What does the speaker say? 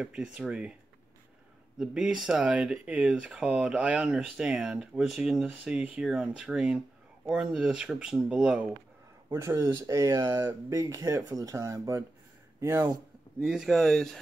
53. The B-side is called I Understand, which you can see here on screen or in the description below, which was a big hit for the time. But, you know, these guys